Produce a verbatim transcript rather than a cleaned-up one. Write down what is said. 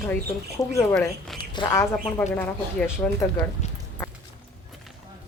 इथून खूप जवळ आहे. तर आज आपण बघणार आहोत यशवंतगड.